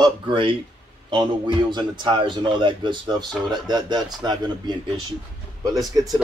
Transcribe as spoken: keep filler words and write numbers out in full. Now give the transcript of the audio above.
Upgrade on the wheels and the tires and all that good stuff. So that, that that's not gonna be an issue. But let's get to the